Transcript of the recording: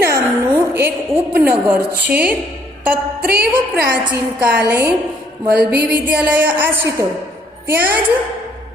નામનું એક ઉપનગર છે. તત્રેવ પ્રાચીન કાલે વલભી વિદ્યાલય આસીત. ત્યાં જ.